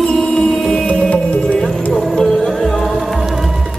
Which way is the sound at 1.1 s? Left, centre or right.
Left.